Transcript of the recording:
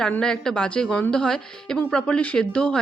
রান্নায় একটা বাজে গন্ধ হয় এবং প্রপারলি সেদ্ধও হয়।